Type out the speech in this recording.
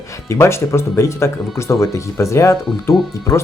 Як бачите, просто беріть так, використовуєте гіперзаряд, ульту і просто.